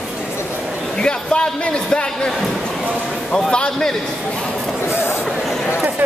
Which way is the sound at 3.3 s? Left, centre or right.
Centre.